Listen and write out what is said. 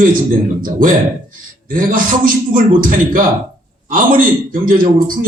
무료해진다는 겁니다. 왜? 내가 하고 싶은 걸 못하니까 아무리 경제적으로 풍요.